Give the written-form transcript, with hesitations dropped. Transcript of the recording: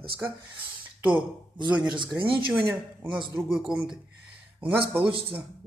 Доска, то в зоне разграничивания у нас в другой комнате у нас получится.